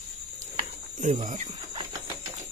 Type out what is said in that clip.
এবার।